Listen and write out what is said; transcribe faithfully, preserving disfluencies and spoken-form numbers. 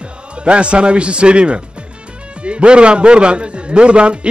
Ben sana bir şey söyleyeyim mi? Buradan buradan buradan.